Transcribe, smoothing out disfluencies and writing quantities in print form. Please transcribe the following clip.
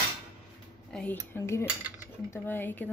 اهي. هنجيب انت بقى إيه كده.